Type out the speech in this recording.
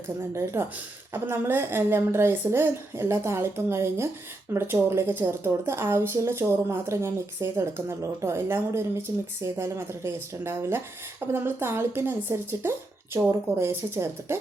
എടുക്കുന്നുണ്ട് കേട്ടോ. അപ്പോൾ നമ്മൾ ലെമൺ റൈസിൽ എല്ലാ താളിപ്പും കഴിഞ്ഞ് നമ്മുടെ ചോറിലേക്ക് ചേർത്ത് കൊടുത്ത് ആവശ്യമുള്ള ചോറ് മാത്രം ഞാൻ മിക്സ് ചെയ്തെടുക്കുന്നുള്ളൂ കേട്ടോ. എല്ലാം കൂടി ഒരുമിച്ച് മിക്സ് ചെയ്താലും അത്ര ടേസ്റ്റ് ഉണ്ടാവില്ല. അപ്പോൾ നമ്മൾ താളിപ്പിനനുസരിച്ചിട്ട് ചോറ് കുറേശ്ശെ ചേർത്തിട്ട്.